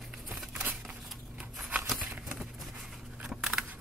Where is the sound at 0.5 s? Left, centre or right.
Right.